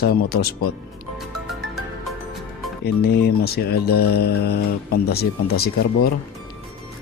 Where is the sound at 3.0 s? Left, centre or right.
Left.